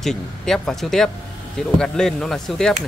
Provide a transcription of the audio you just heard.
Chỉnh tép và siêu tép. Chế độ gạt lên nó là siêu tép này.